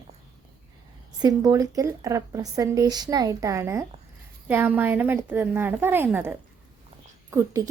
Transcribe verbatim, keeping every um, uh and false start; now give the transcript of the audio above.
Symbolical റെപ്രസെൻറ്റേഷനായിട്ടാണ് Ramayanam എടുത്തതെന്നാണ് പറയുന്നത്. കുട്ടിക്ക്.